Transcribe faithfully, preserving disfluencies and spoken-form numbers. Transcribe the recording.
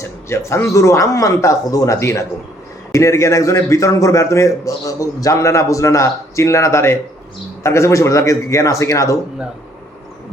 যে ফানজুরু আম্মান তাখুযুনা দীনাকুম, দিনের জ্ঞান একজনে বিতরণ করবে আর তুমি জানলে না, বুঝলে না, চিনলে না তারে, তার কাছে বসে পড়ে, তার জ্ঞান আছে কিনা আদৌ? না।